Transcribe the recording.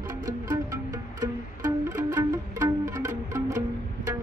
(no speech)